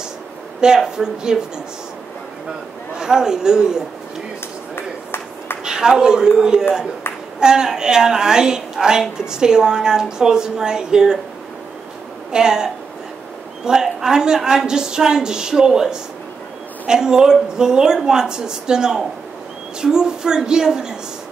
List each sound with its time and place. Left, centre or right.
0.6 s a woman's voice: centre
3.0 s a woman's voice: centre
4.7 s a sound: left
5.6 s a man's voice: centre
12.3 s a woman's voice: centre
13.8 s a woman's voice: centre